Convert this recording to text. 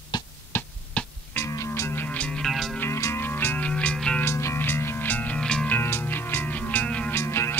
(no speech)